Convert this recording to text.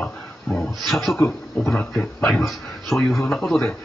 もう早速行ってまいります。そういうふうなことで。